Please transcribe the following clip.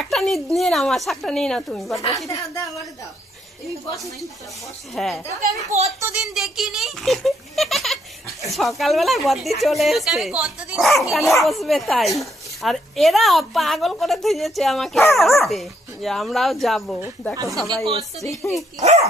শাকটা নিয়ে নাও মা, শাকটা নিয়ে নাও তুমি। হ্যাঁ, আমি কতদিন দেখিনি। সকালবেলায় বদ্দি চলে এসেছে, ওখানে বসবে তাই। আর এরা পাগল করে দিয়েছে আমাকে যে আমরাও যাব। দেখো সবাই এসছে।